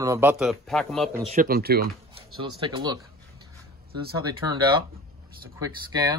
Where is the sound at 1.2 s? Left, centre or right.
Right.